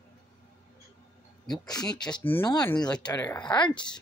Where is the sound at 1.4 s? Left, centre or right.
Centre.